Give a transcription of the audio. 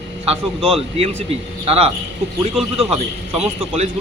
শাসক দল টিএমসিপি তারা খুব পরিকল্পিতভাবে সমস্ত কলেজগুলো।